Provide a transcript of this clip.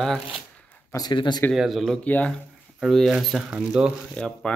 5 KG 5 KG, এয়া জলকীয়া আৰু এয়া হৈছে সান্দহ, এয়া পাণ।